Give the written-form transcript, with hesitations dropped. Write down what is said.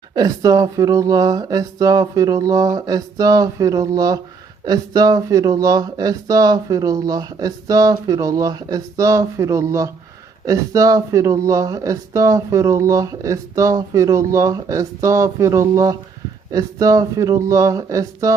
Estağfirullah, estağfirullah, estağfirullah, estağfirullah, estağfirullah, estağfirullah, estağfirullah, estağfirullah, estağfirullah, estağfirullah, estağfirullah, estağfirullah, estağfirullah.